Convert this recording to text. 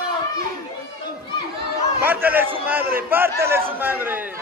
Pártele su madre, pártele su madre.